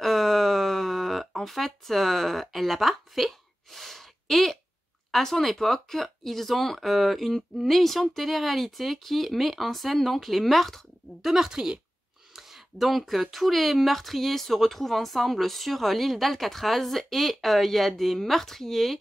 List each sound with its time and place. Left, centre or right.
0.0 s wail: centre
1.3 s speech: centre
11.2 s speech: centre
12.4 s speech: centre